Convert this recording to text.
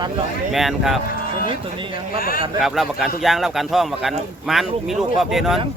แมนครับ ตัวนี้ยังรับประกัน ครับรับประกันทุกอย่างรับประกันท้องประกันมันมีลูกครอบแน่นอน